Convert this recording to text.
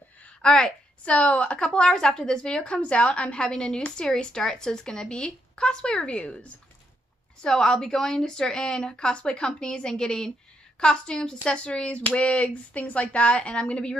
Alright, so a couple hours after this video comes out, I'm having a new series start, so it's going to be cosplay reviews. So I'll be going to certain cosplay companies and getting costumes, accessories, wigs, things like that, and I'm going to be